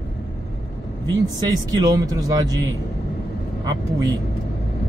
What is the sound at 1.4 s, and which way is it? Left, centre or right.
Speech, centre.